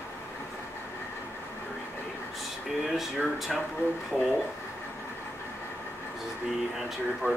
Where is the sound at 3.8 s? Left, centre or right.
Left.